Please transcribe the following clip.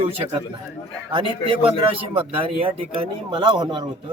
येऊ शकत नाही आणि ते 1500 मतदान या ठिकाणी मला होणार होतं.